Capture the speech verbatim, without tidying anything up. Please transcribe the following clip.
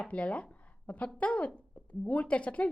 आपल्याला फक्त गूळ त्याच्यातलं.